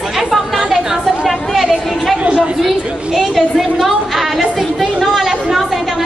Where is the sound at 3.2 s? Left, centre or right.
Centre.